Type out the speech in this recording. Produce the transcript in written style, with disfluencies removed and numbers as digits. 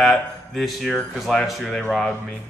This year, because last year they robbed me.